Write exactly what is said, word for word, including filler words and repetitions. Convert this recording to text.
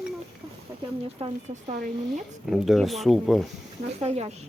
Немножко. Хотя мне останется старый немецкий. Да, И ватный. Супер. Настоящий.